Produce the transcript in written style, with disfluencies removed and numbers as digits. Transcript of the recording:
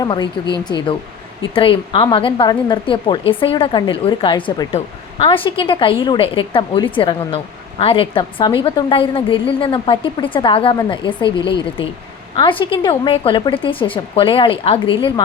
അറിയിക്കുകയും ചെയ്തു. ഇത്രയും ആ മകൻ പറഞ്ഞു നിർത്തിയപ്പോൾ SIയുടെ കണ്ണിൽ ഒരു കാഴ്ചപ്പെട്ടു. ആഷിഖിന്റെ കയ്യിലൂടെ രക്തം ഒലിച്ചിറങ്ങുന്നു. ആ രക്തം സമീപത്തുണ്ടായിരുന്ന ഗ്രില്ലിൽ നിന്നും പറ്റിപ്പിടിച്ചതാകാമെന്ന് SI വിലയിരുത്തി. ആഷിഖിന്റെ ഉമ്മയെ കൊലപ്പെടുത്തിയ ശേഷം കൊലയാളി ആ ഗ്രില്ലിൽ